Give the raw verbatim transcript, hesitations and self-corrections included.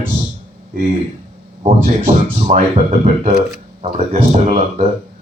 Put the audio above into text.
ഈ ബോച്ചെ ഇൻഷുറൻസുമായി ബന്ധപ്പെട്ട് നമ്മുടെ ഗസ്റ്റുകളുണ്ട്.